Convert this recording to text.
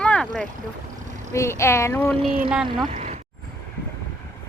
มากเลยดู มีแอร์นู่นนี่นั่นเนาะ